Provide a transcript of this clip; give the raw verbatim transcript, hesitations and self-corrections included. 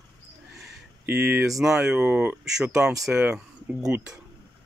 І знаю, що там все good.